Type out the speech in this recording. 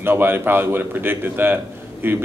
Nobody probably would have predicted that. He would